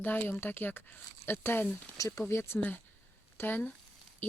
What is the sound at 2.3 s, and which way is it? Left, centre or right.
Speech, left.